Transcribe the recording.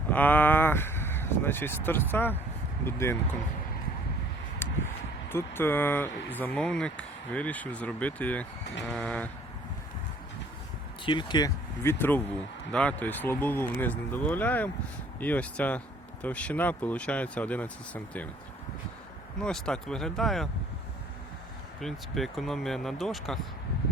А, значить, з торця будинку тут замовник вирішив зробити тільки вітрову. Да? Тобто лобову вниз не додаємо. І ось ця товщина виходить 11 см. Ну, ось так виглядає. В принципі, економія на дошках.